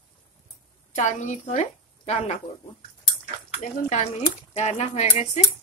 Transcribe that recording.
4 minute ধরে রান্না করব। দেখুন 4 মিনিট রান্না হয়ে গেছে।